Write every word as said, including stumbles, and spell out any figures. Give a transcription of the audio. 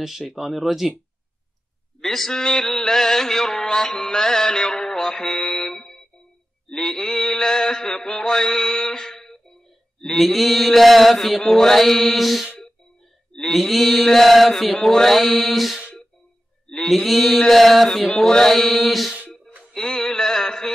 الشيطان الرجيم. بسم الله الرحمن الرحيم. لإيلاف قريش. لإيلاف قريش. لإيلاف قريش. لإيلاف قريش. إيلاف.